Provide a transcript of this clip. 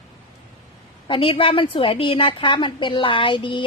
ปนิดว่ามันสวยดีนะคะ มันเป็นลายดี